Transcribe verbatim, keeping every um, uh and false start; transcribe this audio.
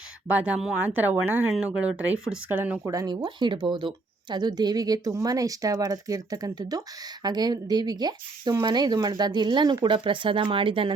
ಬಾದಾಮು, ಆ ಥರ ಒಣ ಹಣ್ಣುಗಳು, ಡ್ರೈ ಫ್ರೂಟ್ಸ್ಗಳನ್ನು ಕೂಡ ನೀವು ಇಡ್ಬೋದು. ಅದು ದೇವಿಗೆ ತುಂಬಾ ಇಷ್ಟವಾಗಿರ್ತಕ್ಕಂಥದ್ದು. ಹಾಗೆ ದೇವಿಗೆ ತುಂಬಾ ಇದು ಮಾಡೋದು. ಅದೆಲ್ಲನೂ ಕೂಡ ಪ್ರಸಾದ ಮಾಡಿದ.